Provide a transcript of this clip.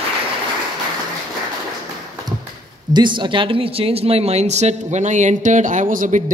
This academy changed my mindset. When I entered, I was a bit